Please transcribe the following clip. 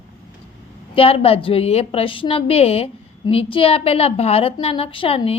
ત્યારબાદ જોઈએ પ્રશ્ન 2, નીચે આપેલા ભારતના નકશાને.